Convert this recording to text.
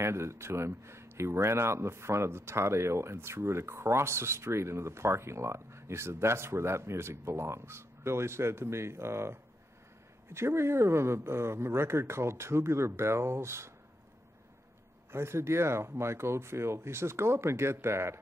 Handed it to him. He ran out in the front of the Toddeo and threw it across the street into the parking lot. He said, that's where that music belongs. Billy said to me, did you ever hear of a record called Tubular Bells? I said, yeah, Mike Oldfield. He says, go up and get that.